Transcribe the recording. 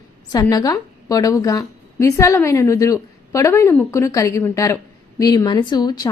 సన్నగా, పొడవుగా, విశాలమైన నుదురు, పొడవైన ముక్కును కలిగి ఉంటారు. వీరి మనసు